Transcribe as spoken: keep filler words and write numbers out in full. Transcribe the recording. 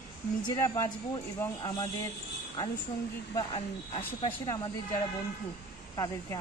নিজেরা বাঁচবো এবং আমাদের আনুষঙ্গিক বা আশেপাশের আমাদের যারা বন্ধু তাদেরকে।